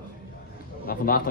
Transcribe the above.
Maar vandaag.